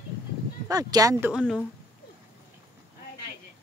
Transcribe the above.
Wag dyan, doon oh.